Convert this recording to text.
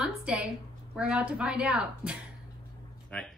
Day. We're about to find out. All right.